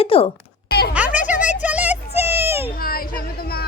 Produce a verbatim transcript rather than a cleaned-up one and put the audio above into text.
তো আমরা সবাই চলে এসেছি।